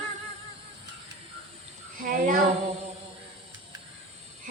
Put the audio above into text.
Hello.